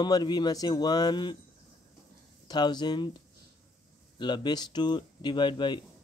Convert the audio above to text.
Number बीमा चाहिँ 1000 ल base 2 divide by.